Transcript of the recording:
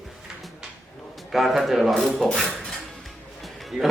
ก็ถ้าเจอรอยลูกตก